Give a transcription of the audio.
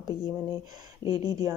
पे ये मैंने लेडी।